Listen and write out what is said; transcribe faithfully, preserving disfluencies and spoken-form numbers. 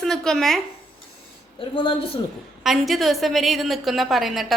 നിൽക്കുമേ? ഒരു മൂന്നഞ്ച് ദിവസം നിൽക്കും. അഞ്ച് ദിവസം വരെ ഇത് നിൽക്കുന്ന പറയുന്ന കേട്ടോ.